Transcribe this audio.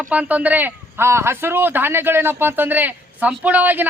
ಅಂತಂದ್ರೆ ಆ ಹಸಿರು ಧಾನ್ಯಗಳೇನಪ್ಪ ಅಂತಂದ್ರೆ ಸಂಪೂರ್ಣವಾಗಿ.